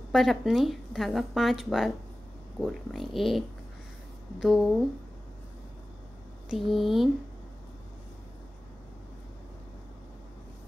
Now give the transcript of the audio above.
पर अपने धागा 5 बार गोल घुमाएंगे। 1 2 3।